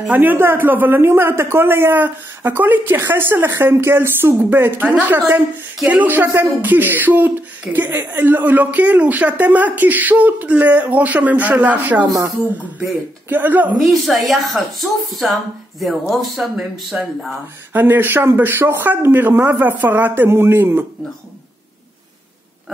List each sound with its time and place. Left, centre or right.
0.1 s speech: right
13.3 s speech: right
13.8 s speech: centre
17.7 s speech: right